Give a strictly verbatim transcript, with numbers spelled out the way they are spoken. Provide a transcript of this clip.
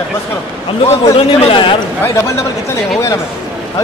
बस करो। हम लोग को फोटो नहीं मिला यार। भाई डबल डबल कितना लेगा? हो गया ना भाई।